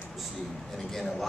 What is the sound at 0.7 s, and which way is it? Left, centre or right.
Speech, centre.